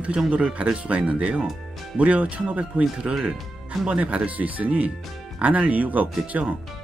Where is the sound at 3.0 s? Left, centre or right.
Centre.